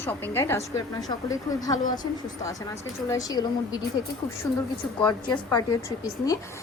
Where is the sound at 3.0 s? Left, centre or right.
Centre.